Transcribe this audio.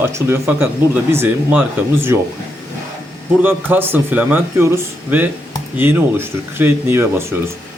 Açılıyor fakat burada bizim markamız yok. Burada Custom Filament diyoruz ve yeni oluştur. Create New'e basıyoruz.